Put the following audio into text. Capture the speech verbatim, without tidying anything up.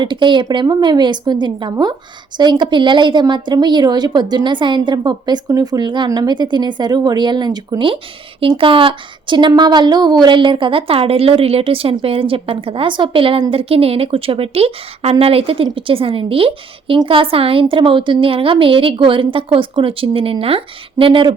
అరటికాయ ఎప్పుడేమో మేము వేసుకుని తింటాము. సో ఇంకా పిల్లలు అయితే మాత్రము ఈరోజు పొద్దున్న సాయంత్రం పప్పు వేసుకుని ఫుల్గా అన్నం అయితే తినేశారు, వడియాలు నంచుకుని. ఇంకా చిన్నమ్మ వాళ్ళు ఊరు వెళ్ళారు కదా, తాడేరులో రిలేటివ్స్ చనిపోయారని చెప్పాను కదా. సో పిల్లలందరికీ నేనే కూర్చోబెట్టి అన్నాలు అయితే తినిపించేశానండి. ఇంకా సాయంత్రం అవుతుంది అనగా మేరీ గోరింత కోసుకుని వచ్చింది నిన్న. నిన్న.